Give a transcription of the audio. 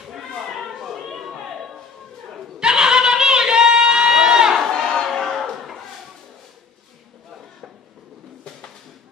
Tena haleluya!